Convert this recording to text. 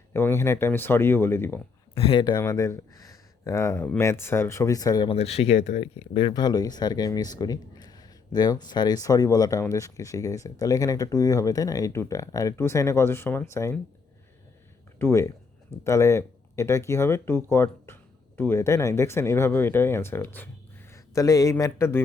এবং এখানে একটা আমি সরিও বলে দিব। এটা আমাদের math sir Shafiq sir আমাদের শিখিয়ে যেত আর কি, বেশ ভালোই, স্যারকে আমি মিস করি। যাই হোক, স্যার এই সরি বলাটা আমাদেরকে শিখিয়েছে। তাহলে এখানে একটা টুই হবে, তাই না? এই টুটা আর টু সাইনে কজের সমান সাইন টু এ, তাহলে এটা কি হবে? টু কট টু এ, তাই না? দেখছেন, এভাবেও এটাই অ্যান্সার হচ্ছে। তাহলে এই ম্যাথটা দুই।